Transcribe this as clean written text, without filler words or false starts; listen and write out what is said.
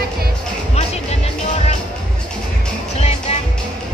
Masih dandan orang selendang.